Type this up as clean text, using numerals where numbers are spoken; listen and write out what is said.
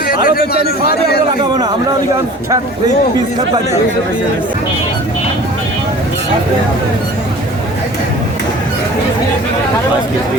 ভারতের চাইলে খাওয়াবে, আমরা লাগাবো না, আমরা ওই খ্যাত এই পিস খ্যাত।